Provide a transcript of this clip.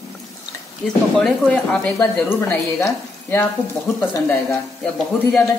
इस पकौड़े को आप एक बार जरूर बनाइएगा, यह आपको बहुत पसंद आएगा। यह बहुत ही ज़्यादा।